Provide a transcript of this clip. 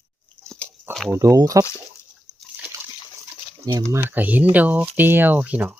เข้าดงครับ แนมมาก็เห็นดอกเดียวพี่น้อง